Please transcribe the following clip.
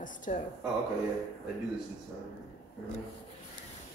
Too. Oh, okay, yeah. I do this inside.